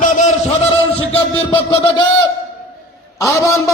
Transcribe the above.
সাধারণ শিক্ষার্থীর পক্ষ থেকে আহ্বান।